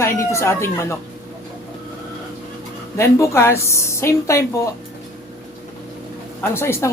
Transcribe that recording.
Dito sa ating manok. Then bukas, same time po, alas 6 ng